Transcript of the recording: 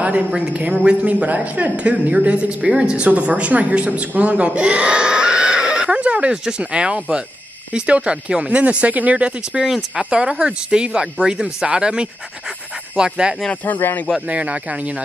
I didn't bring the camera with me, but I actually had two near-death experiences. So the first one, I hear something squealing going. Turns out it was just an owl, but he still tried to kill me. And then the second near-death experience, I thought I heard Steve like breathing beside of me like that, and then I turned around and he wasn't there, and I kind of, you know,